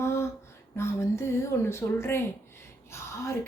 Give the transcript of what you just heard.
நான் வந்து ஒன்று சொல்கிறேன், யாருக்கு.